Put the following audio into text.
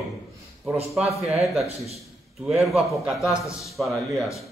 Προσπάθεια ένταξης του έργου αποκατάστασης παραλίας.